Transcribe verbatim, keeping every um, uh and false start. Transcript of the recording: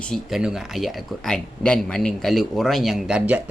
Isi kandungan ayat Al-Quran. Dan manakala orang yang darjat.